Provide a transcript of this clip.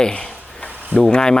ดูง่ายมาก